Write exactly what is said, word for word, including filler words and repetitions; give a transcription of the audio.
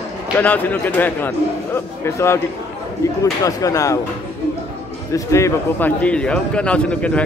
Canal Sinuquinha do Recanto. Pessoal que, que curte nosso canal, se inscreva, compartilhe. É o canal Sinuquinha do Recanto.